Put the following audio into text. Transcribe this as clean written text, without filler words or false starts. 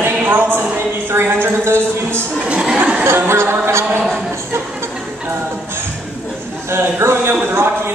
Think Bronson maybe 300 of those views, but we're working on it. Growing up with Rocky.